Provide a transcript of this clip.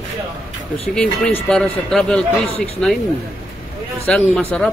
So si King Prince para sa Travel 369. Isang masarap.